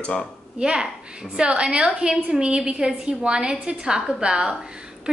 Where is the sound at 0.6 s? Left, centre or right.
Centre.